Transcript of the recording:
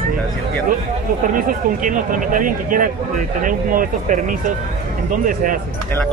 Los permisos, ¿con quién los tramita? Alguien que quiera tener uno de estos permisos, ¿en dónde se hace? En la